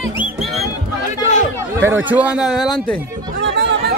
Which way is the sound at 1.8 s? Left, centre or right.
Centre.